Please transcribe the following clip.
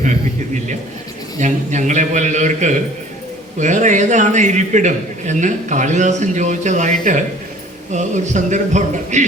ിക്കുന്നില്ല. ഞങ്ങളെ പോലുള്ളവർക്ക് വേറെ ഏതാണ് ഇരിപ്പിടം എന്ന് കാളിദാസൻ ചോദിച്ചതായിട്ട് ഒരു സന്ദർഭമുണ്ട്.